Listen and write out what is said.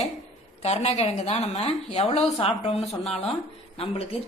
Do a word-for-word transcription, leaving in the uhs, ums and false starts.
கருணக்கிழங்கு தான் நம்ம எவ்வளோ சாப்பிட்டோம்னு சொன்னாலும் நம்மளுக்கு.